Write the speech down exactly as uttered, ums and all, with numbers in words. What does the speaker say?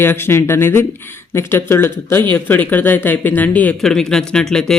Reaction ఏంటనేది next ఎపిసోడ్లో చూద్దాం. ఈ ఎపిసోడ్ ఇక్కడితో అయితే అయిపోయిందండి. ఈ ఎపిసోడ్ మీకు నచ్చినట్లయితే.